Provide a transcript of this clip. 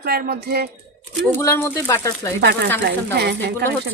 এর মধ্যে। ওগুলার মধ্যে বাটারফ্লাই। বাটারফ্লাই, হ্যাঁ, এগুলো হচ্ছে।